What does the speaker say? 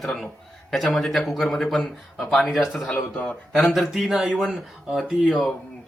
मित्रांनो, त्याच्यामध्ये त्या कुकरमध्ये पण पाणी जास्त झालं होतं. त्यानंतर ती ना इवन ती.